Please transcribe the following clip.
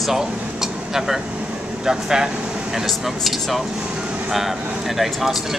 Salt, pepper, duck fat, and a smoked sea salt. And I toss them in.